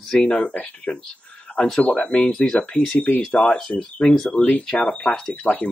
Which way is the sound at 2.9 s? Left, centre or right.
Left.